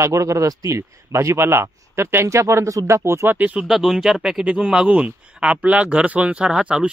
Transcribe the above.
लागवड करत असतील भाजीपाला, तर त्यांच्यापर्यंत सुद्धा पोहोचवा. ते सुद्धा 2-4 पॅकेट इथून मागवून आपला घर संसार हा चालू.